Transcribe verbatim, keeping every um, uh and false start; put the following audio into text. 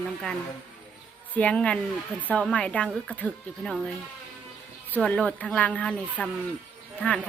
นำกัน เสียงเงินเพิ่นเซาะไม้ดังอึกกระทึกอยู่พี่น้องเอ้ย ส่วนรถทางล่างเฮานี่ซำทหาร.